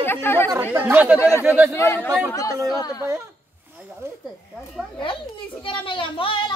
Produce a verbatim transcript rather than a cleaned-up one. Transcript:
Y vos te tienes que decir algo, ¿Por qué te lo llevaste para allá? Ay, ya viste. Él ni siquiera me llamó, él.